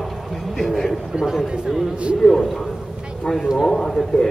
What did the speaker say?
満島選手に2秒3タイムを上げて。